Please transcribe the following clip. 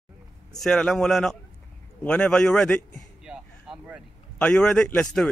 سير على مولانا. Whenever you're ready. Yeah, I'm ready. Are you ready? Let's do it.